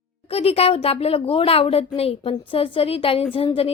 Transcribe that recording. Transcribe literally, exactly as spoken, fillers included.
कधी काय होतं, आपल्याला गोड आवडत नाही, पण चरचरीत आणि झणझणीत.